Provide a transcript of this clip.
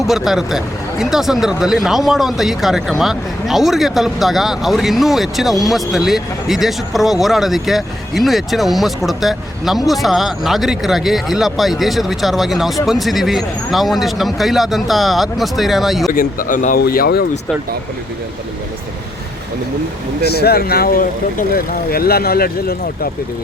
ಬರ್ತಾ ಇರುತ್ತೆ. ಇಂಥ ಸಂದರ್ಭದಲ್ಲಿ ನಾವು ಮಾಡುವಂಥ ಈ ಕಾರ್ಯಕ್ರಮ ಅವ್ರಿಗೆ ತಲುಪಿದಾಗ ಅವ್ರಿಗೆ ಇನ್ನೂ ಹೆಚ್ಚಿನ ಹುಮ್ಮಸ್ಸಿನಲ್ಲಿ ಈ ದೇಶದ ಪರವಾಗಿ ಹೋರಾಡೋದಕ್ಕೆ ಇನ್ನೂ ಹೆಚ್ಚಿನ ಹುಮ್ಮಸ್ಸು ಕೊಡುತ್ತೆ. ನಮಗೂ ಸಹ ನಾಗರಿಕರಾಗಿ, ಇಲ್ಲಪ್ಪ, ಈ ದೇಶದ ವಿಚಾರವಾಗಿ ನಾವು ಸ್ಪಂದಿಸಿದ್ದೀವಿ, ನಾವು ಒಂದಿಷ್ಟು ನಮ್ಮ ಕೈಲಾದಂಥ ಆತ್ಮಸ್ಥೈರ್ಯನ ಗಿಂತ ನಾವು ಯಾವ್ಯಾವ ವಿಷಯದಲ್ಲಿ ಟಾಪಲ್ಲಿ ಇದ್ದೀವಿ ಅಂತ ನಿಮ್ಗೆ ಅನಿಸ್ತದೆ? ಒಂದು ಮುಂದೆನೆ? ಸರ್, ನಾವು ಟೋಟಲ್ ನಾವು ಎಲ್ಲ ನಾಲೆಡ್ಜಲ್ಲೂ ನಾವು ಟಾಪ್ ಇದ್ದೀವಿ.